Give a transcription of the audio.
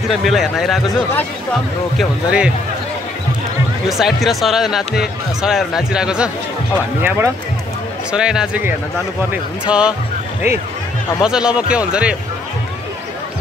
मेला हेर्न आइरहेको छु। हाम्रो के भन्छ अरे यो साइडतिर सराई नाच्ने सराईहरू नाचिरहेको छ। अब हामी यहाँबाट सराई नाचेको हेर्न जानुपर्ने हुन्छ है। म चाहिँ लगभग के भन्छ अरे।